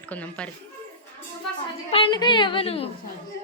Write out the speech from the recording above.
పెట్టుకుందాం పరి. పండుగ ఎవరు?